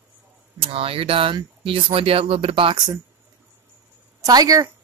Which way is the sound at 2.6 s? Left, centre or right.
Right.